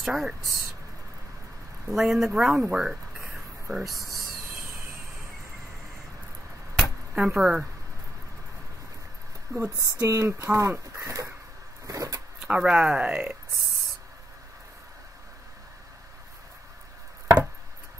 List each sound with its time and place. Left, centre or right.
0.0 s speech: centre
1.9 s speech: centre
7.2 s speech: centre
9.8 s speech: right
11.0 s a sound: right
11.8 s vehicle: right
12.4 s speech: centre